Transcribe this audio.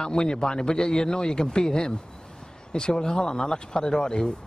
Can't win you, Barney, but you know you can beat him. You say, well, hold on, I'll ask Paddy Doherty.